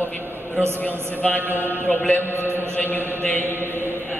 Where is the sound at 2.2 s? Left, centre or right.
Right.